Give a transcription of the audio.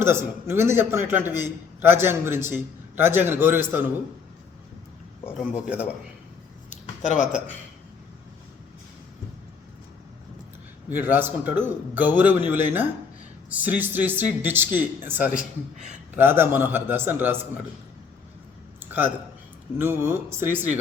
అసలు నువ్వెందుకు చెప్తున్నావు ఇట్లాంటివి రాజ్యాంగం గురించి? రాజ్యాంగాన్ని గౌరవిస్తావు నువ్వు? రంబోకి ఎదవ. తర్వాత వీడు రాసుకుంటాడు, గౌరవనీయులైన శ్రీ శ్రీ శ్రీ డిచ్కి సారీ రాధా మనోహర్ దాస్ అని రాసుకున్నాడు. కాదు, నువ్వు శ్రీశ్రీ.